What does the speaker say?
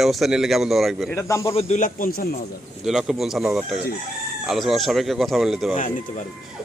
অবস্থা নিলে কেমন দাম রাখবেন? এটার দাম পড়বে 2,55,000। 2,55,000 টাকা। আলোচনার সাপেক্ষে কথা বলে নিতে পারবেন। হ্যাঁ, নিতে পারবে।